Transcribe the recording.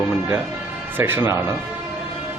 റൂമിന്റെ സെക്ഷനാണ്.